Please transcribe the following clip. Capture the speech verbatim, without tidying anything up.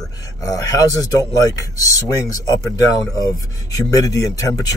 Uh, houses don't like swings up and down of humidity and temperature.